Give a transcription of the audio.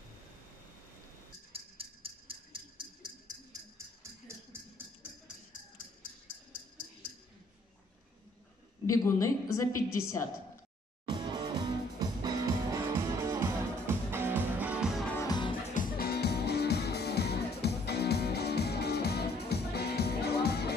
Бегуны за 50.